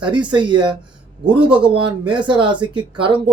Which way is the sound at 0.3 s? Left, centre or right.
Centre.